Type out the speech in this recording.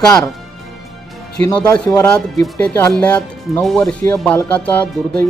Car चिनोदा शिवारात बिबट्याच्या हल्ल्यात 9 वर्षीय बालकाचा दुर्दैवी.